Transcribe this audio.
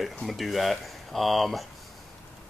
I'm gonna do that.